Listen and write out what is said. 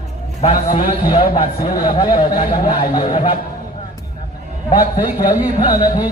บัตรสีเขียวบัตรสีเหลืองครับเปิดการจำหน่ายอยู่นะครับ บัตรสีเขียว 25 นาที